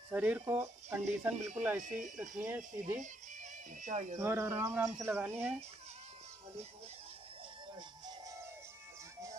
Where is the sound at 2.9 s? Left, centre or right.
Right.